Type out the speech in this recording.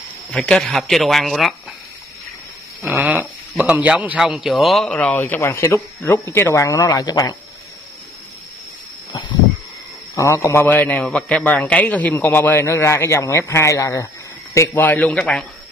Phải kết hợp chế độ ăn của nó. Đó, bơm giống xong chữa rồi các bạn sẽ rút cái chế độ ăn của nó lại các bạn. Đó, con 3B này mà các bạn cấy có thêm con 3B nó ra cái dòng F2 là tuyệt vời luôn các bạn.